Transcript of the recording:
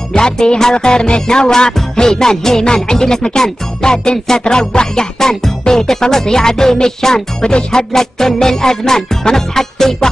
بلاد فيها الخير متنوع. هيمان هيمان عندي لك مكان، لا تنسى تروح قحطان، بيت فلسطين يا عظيم الشان، وتشهد لك كل الأزمان، ونصحك في.